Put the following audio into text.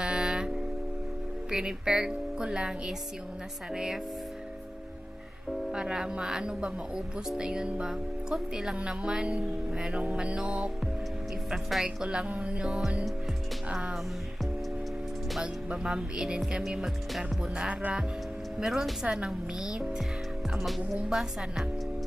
Prepare ko lang is yung nasa ref. Para maano ba, maubos na yun ba. Konti lang naman. Merong manok. I-fry ko lang yun. Magbamambi din kami, mag-carbonara. Meron sanang meat. Maghuhumba sana.